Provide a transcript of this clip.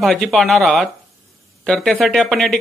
भाजी पाहणार आहात. तर त्यासाठी आपण या